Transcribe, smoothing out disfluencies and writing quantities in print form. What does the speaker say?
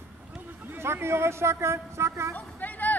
Zakken jongens, zakken, zakken.